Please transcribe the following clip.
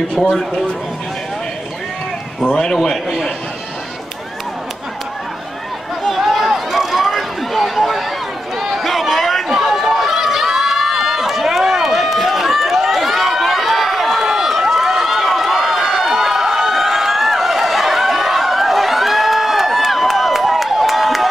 Report right away. Go, Martin! Go, Martin! Go, Martin!